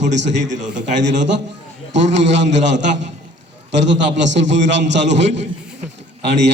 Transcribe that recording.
थोडीसं हे दिलं होतं, काय दिलं होतं? पूर्णविराम दिला होता. परत आता आपला स्वल्पविराम चालू होईल आणि.